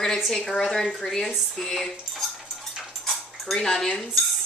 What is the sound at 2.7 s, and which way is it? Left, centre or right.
Dog, centre.